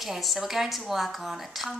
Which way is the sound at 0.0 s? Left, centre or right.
Centre.